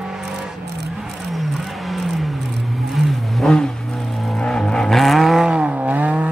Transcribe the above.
(no speech)